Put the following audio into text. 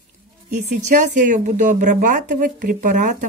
И сейчас я ее буду обрабатывать препаратом.